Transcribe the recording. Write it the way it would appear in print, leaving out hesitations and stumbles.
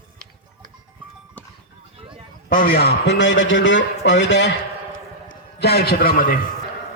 पाहूया पुन्हा एकदा चेंडू हवेत आहे जाहीर क्षेत्रामध्ये.